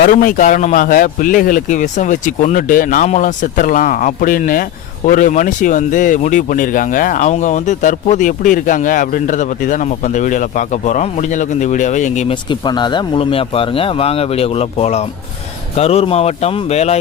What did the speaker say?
வறுமை காரணமாக பிள்ளைகளுக்கு விஷம் வச்சு கொன்னுட்டு நாமளும் செத்துடலாம் அப்படின்னு ஒரு மனுஷி வந்து முடிவு பண்ணியிருக்காங்க. அவங்க வந்து தற்போது எப்படி இருக்காங்க அப்படின்றத பற்றி தான் நம்ம இப்போ இந்த வீடியோவில் பார்க்க போகிறோம். முடிஞ்ச அளவுக்கு இந்த வீடியோவை எங்கேயுமே ஸ்கிப் பண்ணாத முழுமையாக பாருங்கள். வாங்க வீடியோக்குள்ளே போகலாம். கரூர் மாவட்டம்.